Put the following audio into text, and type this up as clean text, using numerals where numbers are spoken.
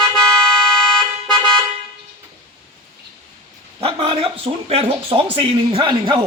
ทักมาเลยครับ 0862415156